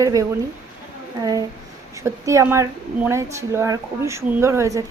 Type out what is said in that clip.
বেগুনি সত্যি আমার মনে ছিল আর খুবই সুন্দর হয়েছে।